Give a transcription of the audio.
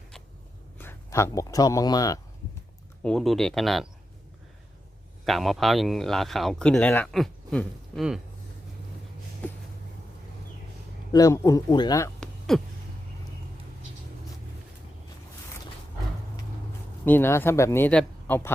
ผักบอกชอบมากๆโอ้ดูเด็กขนาด กากมะพร้าวยังลาขาวขึ้นเลยล่ะ เริ่มอุ่นๆแล้ว นี่นะถ้าแบบนี้ได้เอาผัก